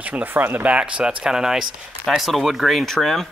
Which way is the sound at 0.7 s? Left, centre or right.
Right.